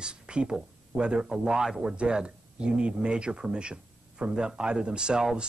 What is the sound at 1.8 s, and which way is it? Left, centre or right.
Speech, right.